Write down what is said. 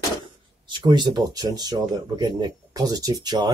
Squeeze the button so that we're getting a positive charge.